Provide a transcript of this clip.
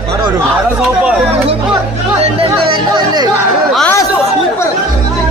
Super.